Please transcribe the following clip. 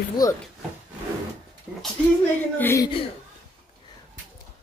Look. He's making another video.